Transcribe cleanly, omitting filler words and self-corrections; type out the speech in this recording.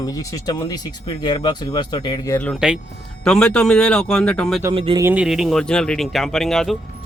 Music system ఉంది. 6 speed gear box, reverse తోటి 7 గేర్లు ఉంటాయి. 99,199 తిరిగింది. Reading original reading, tampering కాదు.